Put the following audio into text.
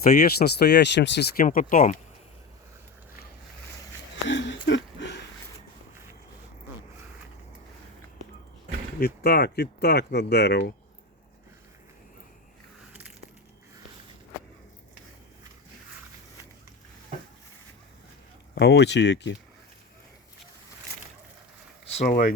Стаєш настоящим сільським котом. І так на дерево. А очі які? Шалені.